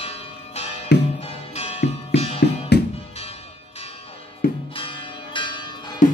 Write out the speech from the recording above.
(no speech)